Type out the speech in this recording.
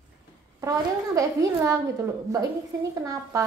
Perawatnya tuh sampai bilang gitu loh, Mbak ini sini kenapa?